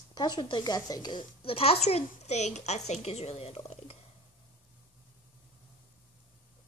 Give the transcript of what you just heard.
The password thing I think is really annoying.